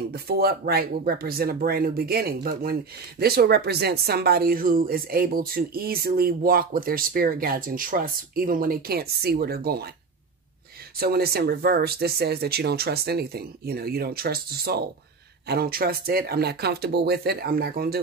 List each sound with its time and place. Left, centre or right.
0.1 s speech: right
11.0 s speech: right